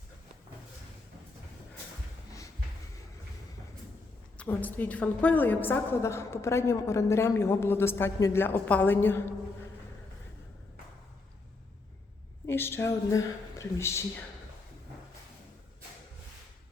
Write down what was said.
От стоїть фанкойл, як в закладах. Попереднім орендарям його було достатньо для опалення. І ще одне приміщення.